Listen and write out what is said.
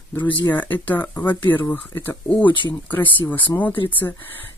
Друзья, это, во-первых, это очень красиво смотрится.